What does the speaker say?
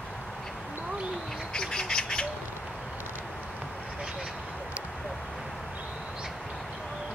Mommy, look at this.